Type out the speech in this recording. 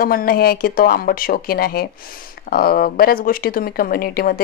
म्हणणं हे आहे की तो आंबट शौकीन आहे. बऱ्याच गोष्टी तुम्ही कम्युनिटीमध्ये.